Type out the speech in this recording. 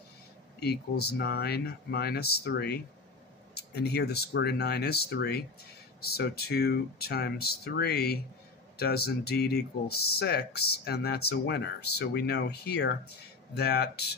equals 9 minus 3. And here the square root of 9 is 3. So 2 times 3 does indeed equal 6, and that's a winner. So we know here that